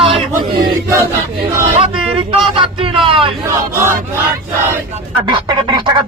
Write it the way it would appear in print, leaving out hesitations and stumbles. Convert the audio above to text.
অতিরিক্ত যাত্রী নয়। 20 থেকে 30 টাকা।